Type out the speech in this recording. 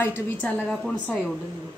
White भी चलेगा, कौन सा है ऑर्डर?